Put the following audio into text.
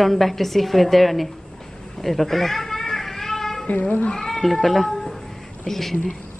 Turn back to see if we're there अनि रोक ल, लुक ल एकैछिन।